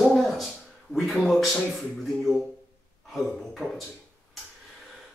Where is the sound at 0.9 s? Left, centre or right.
Centre.